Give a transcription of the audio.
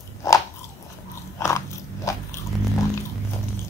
(no speech)